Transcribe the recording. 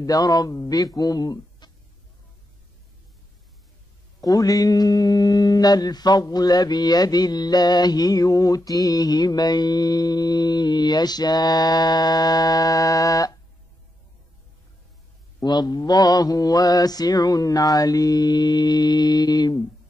ربكم. قل إن الفضل بيد الله يؤتيه من يشاء والله واسع عليم.